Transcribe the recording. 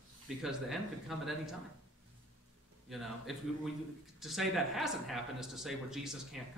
Because the end could come at any time. You know, if we to say that hasn't happened is to say where Jesus can't come.